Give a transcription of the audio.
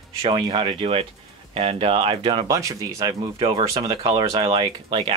showing you how to do it. And I've done a bunch of these. I've moved over some of the colors I like